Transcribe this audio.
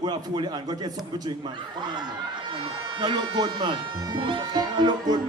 Go and fold it and go get something to drink, man. Come on, man. Now look good, man. Now look good, man.